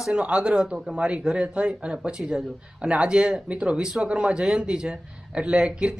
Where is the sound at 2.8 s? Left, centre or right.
Right.